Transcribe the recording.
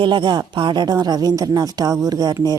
ఇలాగా పాడడం రవీంద్రనాథ్ ఠాగూర్ గారు.